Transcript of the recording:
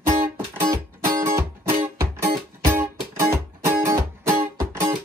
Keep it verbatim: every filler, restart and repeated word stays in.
(no speech)